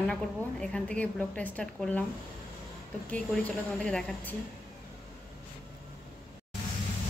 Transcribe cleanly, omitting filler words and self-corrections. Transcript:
রান্না করব, এখান থেকে ব্লগটা স্টার্ট করলাম। তো কী করি চলো তোমাদেরকে দেখাচ্ছি।